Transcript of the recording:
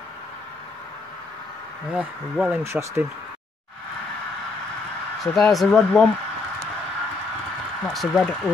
Yeah, well interesting. So there's the red one. That's a red